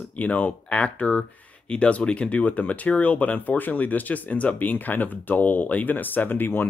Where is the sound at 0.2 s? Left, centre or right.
Left.